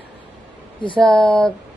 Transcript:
जिसा।